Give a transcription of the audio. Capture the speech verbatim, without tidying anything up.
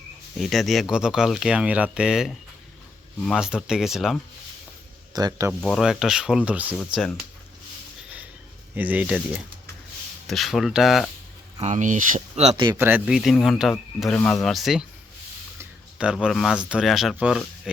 এটা দিয়ে গতকালকে আমি রাতে মাছ ধরতে গেছিলাম, তো একটা বড় একটা শোল ধরছি, বুঝছেন, এই যে এইটা দিয়ে। তো শোলটা আমি রাতে প্রায় দুই তিন ঘন্টা ধরে মাছ মারছি। তারপর মাছ ধরে আসার পর।